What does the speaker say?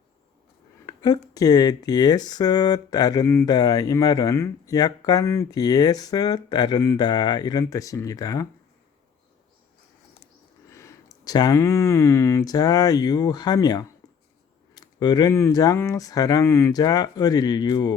어깨 뒤에서 따른다 이 말은 약간 뒤에서 따른다 이런 뜻입니다. 장자유하며 어른장 사랑자 어릴유.